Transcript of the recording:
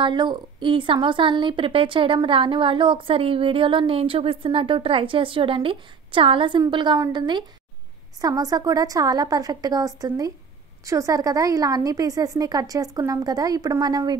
వాళ్ళు ఈ సమోసాలని ప్రిపేర్ చేయడం రాని వాళ్ళు ఒకసారి ఈ వీడియోలో నేను చూపిస్తున్నట్టు ట్రై చేసి చూడండి. చాలా సింపుల్గా ఉంటుంది. సమోసా కూడా చాలా పర్ఫెక్ట్గా వస్తుంది. చూసారు కదా, ఇలా అన్ని పీసెస్ని కట్ చేసుకున్నాం కదా. ఇప్పుడు మనం